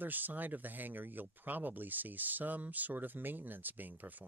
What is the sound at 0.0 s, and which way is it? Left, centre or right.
Speech, right.